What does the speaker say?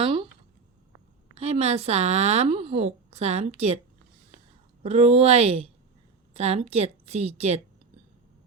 ง ให้มา3637รวย3747